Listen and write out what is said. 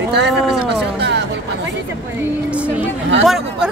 Ahorita en la reservación está solo para nosotros. Sí.